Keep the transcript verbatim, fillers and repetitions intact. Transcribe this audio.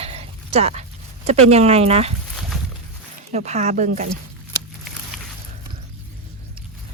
จะจะเป็นยังไงนะ เดี๋ยวพาเบิ่งกัน